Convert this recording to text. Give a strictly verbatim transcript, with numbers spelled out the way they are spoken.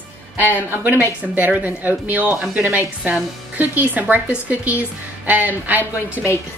Um, I'm gonna make some better than oatmeal. I'm gonna make some cookies, some breakfast cookies. Um, I'm going to make